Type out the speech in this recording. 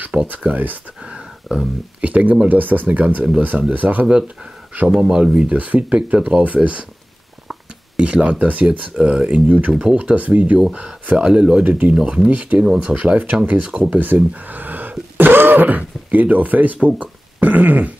Sportsgeist. Ich denke mal, dass das eine ganz interessante Sache wird. Schauen wir mal, wie das Feedback da drauf ist. Ich lade das jetzt in YouTube hoch, das Video. Für alle Leute, die noch nicht in unserer Schleif-Junkies-Gruppe sind, geht auf Facebook.